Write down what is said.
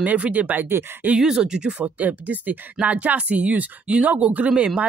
Every day by day. E use ojuju for this thing. Na jazz e use. You no go gree make.